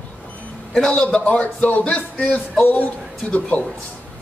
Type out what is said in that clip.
And I love the art, so this is Ode to the Poets.